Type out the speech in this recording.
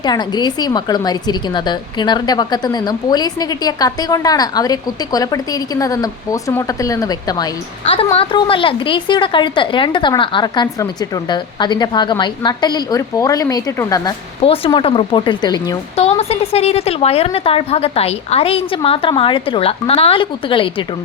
ഗ്രേസിയും മക്കളും മരിച്ചിരിക്കുന്നത്. കിണറിന്റെ വക്കത്ത് നിന്നും പോലീസിന് കിട്ടിയ കത്തി കൊണ്ടാണ് അവരെ കുത്തി കൊലപ്പെടുത്തിയിരിക്കുന്നതെന്നും പോസ്റ്റ്മോർട്ടത്തിൽ നിന്ന് വ്യക്തമായി. അത് മാത്രവുമല്ല, ഗ്രേസിയുടെ കഴുത്ത് 2 തവണ അറക്കാൻ ശ്രമിച്ചിട്ടുണ്ട്. അതിന്റെ ഭാഗമായി നട്ടെല്ലിൽ ഒരു പോറലും ഏറ്റിട്ടുണ്ടെന്ന് പോസ്റ്റ്മോർട്ടം റിപ്പോർട്ടിൽ തെളിഞ്ഞു. തോമസിന്റെ ശരീരത്തിൽ വയറിന് താഴ്ഭാഗത്തായി 1/2 ഇഞ്ച് മാത്രം ആഴത്തിലുള്ള 4 കുത്തുകൾ ഏറ്റിട്ടുണ്ട്.